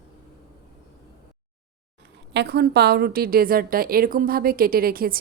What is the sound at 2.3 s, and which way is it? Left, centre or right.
A woman's voice, right.